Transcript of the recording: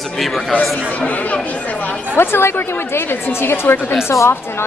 A Bieber costume. What's it like working with David since you get to work with him so often?